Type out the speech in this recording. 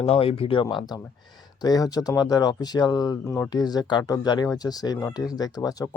নাও এই ভিডিওর মাধ্যমে। তো এই হচ্ছে তোমাদের অফিসিয়াল নোটিশ, যে কাট অফ জারি হয়েছে সেই নোটিশ দেখতে পাচ্ছ।